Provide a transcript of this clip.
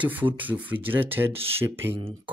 Foot refrigerated shipping.